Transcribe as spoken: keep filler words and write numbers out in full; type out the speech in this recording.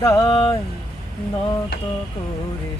হৃদয় নত করে।